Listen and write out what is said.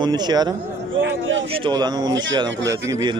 13,5. Uchta olani 13,5 qilyapti.